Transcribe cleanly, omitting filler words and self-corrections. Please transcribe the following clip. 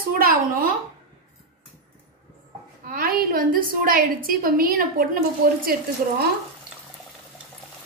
சூடாகணும். Oil வந்து சூடாயிடுச்சு. இப்போ மீனை போட்டு நம்ம பொரிச்சு எடுத்துக்கிறோம்.